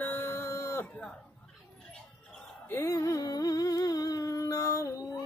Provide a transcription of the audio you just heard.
إن.